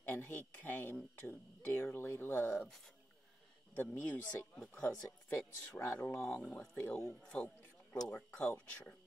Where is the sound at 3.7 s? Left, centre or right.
Left.